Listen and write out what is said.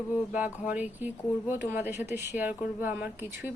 বা ঘরে কি করব তোমাদের সাথে শেয়ার করব, আমার কিছুই।